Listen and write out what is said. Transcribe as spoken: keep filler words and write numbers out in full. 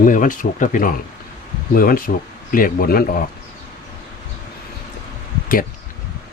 มือวันศุกร์เด้อพี่น้อง มือวันศุกร์เรียกบนมันออก เจ็ด